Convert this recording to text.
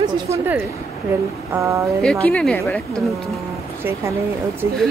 Rail কিনে নে এবার একটা নতুন। সেখানে হচ্ছে গিয়ে।